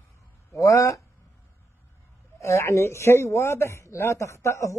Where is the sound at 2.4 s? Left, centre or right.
Left.